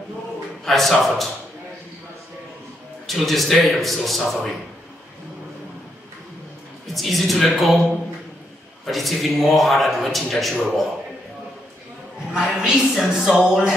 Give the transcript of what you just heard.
I suffered. Till this day, I'm still suffering. It's easy to let go, but it's even more hard admitting that you were wrong. My recent soul.